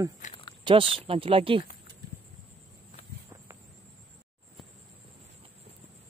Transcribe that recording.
Jos, lanjut lagi.